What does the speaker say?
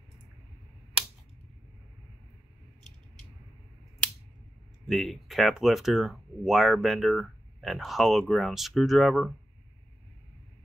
The cap lifter, wire bender, and hollow ground screwdriver.